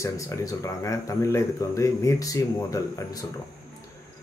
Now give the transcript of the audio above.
அப்படின்னு சொல்கிறாங்க. தமிழில் இதுக்கு வந்து மீட்சி மோதல் அப்படின்னு சொல்கிறோம்.